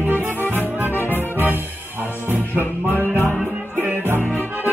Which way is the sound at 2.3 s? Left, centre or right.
Right.